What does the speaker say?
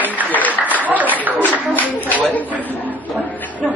What?